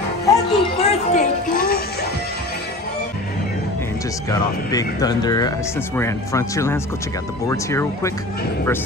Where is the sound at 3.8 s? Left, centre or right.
Centre.